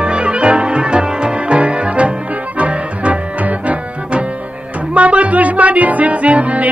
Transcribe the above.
Mamă, dușmanii se țin.